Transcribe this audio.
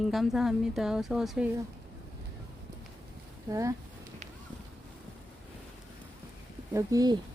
감사합니다. 어서 오세요. 자, 여기.